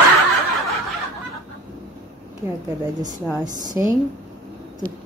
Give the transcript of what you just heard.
क्या कर रहा है जसराज सिंह? तो।